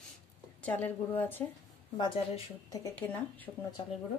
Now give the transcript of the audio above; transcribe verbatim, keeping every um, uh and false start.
চালের গুঁড়ো আছে, বাজারের থেকে কেনা শুকনো চালের গুঁড়ো।